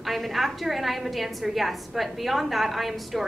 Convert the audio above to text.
I am an actor and I am a dancer, yes, but beyond that, I am a story.